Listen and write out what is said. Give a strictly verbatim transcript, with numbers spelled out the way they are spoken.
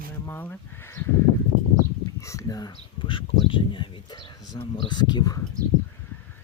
Ми мали після пошкодження від заморозків.